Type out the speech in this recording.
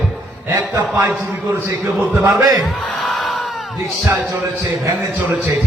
একটা পাই চুরি করেছে কেউ বলতে পারবে? রিক্সায় চলেছে, ভ্যানে চলেছে।